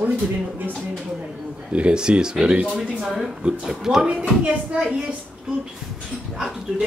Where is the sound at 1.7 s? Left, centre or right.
Right.